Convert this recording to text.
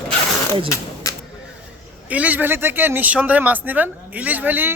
এই যে ইলিশ ভ্যালি থেকে নিঃসন্দেহে মাছ নেবেন। ইলিশ ভ্যালি।